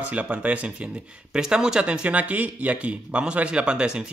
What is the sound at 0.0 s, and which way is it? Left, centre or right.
Speech, right.